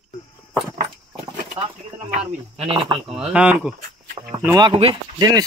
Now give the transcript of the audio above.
ᱦᱮᱸ, ᱩᱱᱠᱩ ᱱᱚᱣᱟ ᱠᱚᱜᱮ।